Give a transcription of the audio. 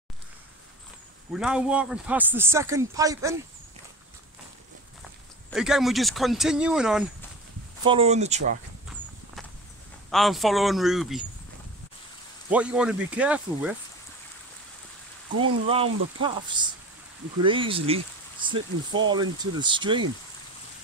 We're now walking past the second piping. Again, we're just continuing on, following the track. I'm following Ruby. What you want to be careful with, going round the paths, you could easily slip and fall into the stream.